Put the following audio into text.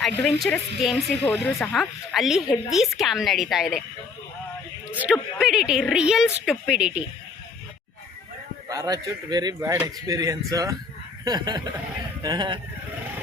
Adventurous ಗೇಮ್ಸಿಗೆ ಹೋದರೂ ಸಹ ಅಲ್ಲಿ ಹೆವಿ ಸ್ಕ್ಯಾಮ್ ನಡೀತಾ ಇದೆ. Stupidity, real stupidity. Parachute very bad experience.